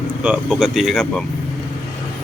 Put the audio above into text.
ก็ปกติครับผม